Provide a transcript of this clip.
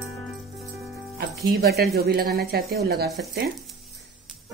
आप घी बटर जो भी लगाना चाहते हैं वो लगा सकते हैं।